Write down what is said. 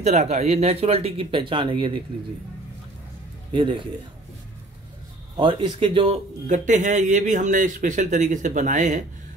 तरह का ये नेचुरलिटी की पहचान है। ये देख लीजिए, ये देखिए। और इसके जो गट्टे हैं ये भी हमने स्पेशल तरीके से बनाए हैं।